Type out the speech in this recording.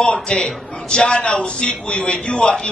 Wote mchana usiku, iwe jua.